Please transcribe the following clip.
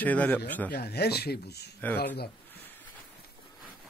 Şeyler yapmışlar. Yani her şey buz. Evet. Karda.